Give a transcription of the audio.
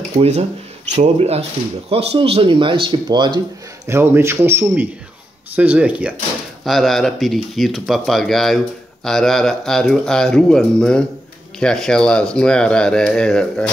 Coisa sobre as fibras. Quais são os animais que podem realmente consumir? Vocês veem aqui, ó. Arara, periquito, papagaio, arara, aruanã, que é aquelas, não é arara, é